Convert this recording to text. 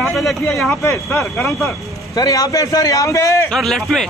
यहाँ पे देखिए, यहाँ पे सर, करण सर, सर यहाँ पे, सर यहाँ पे, सर लेफ्ट में।